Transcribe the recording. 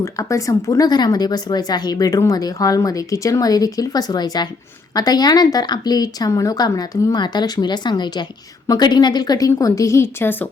आपण संपूर्ण घरामध्ये पसरवायचं आहे. बेडरूममध्ये, हॉलमध्ये, किचनमध्ये देखील पसरवायचं आहे. आता यानंतर आपली इच्छा, मनोकामना तुम्ही माता लक्ष्मीला सांगायची आहे. मग कठीणातील कठीण कोणतीही इच्छा असो.